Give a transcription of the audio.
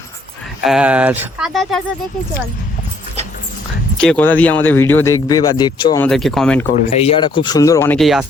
আর কাদা টাদা দেখে চল। কে কোথা দিয়ে আমাদের ভিডিও দেখবে বা দেখছো আমাদেরকে কমেন্ট করবে। এই জায়গাটা খুব সুন্দর, অনেকেই আসতে।